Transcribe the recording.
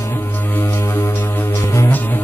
(no speech)